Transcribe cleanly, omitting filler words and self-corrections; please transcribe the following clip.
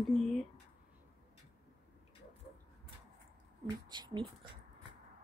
Mici, mic.